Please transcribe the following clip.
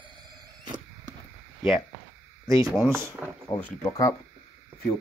Yeah, these ones obviously block up. Fuel.